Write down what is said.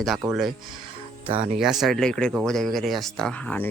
दाखवलं आहे. तर आणि या साईडला इकडे गवत वगैरे असता आणि.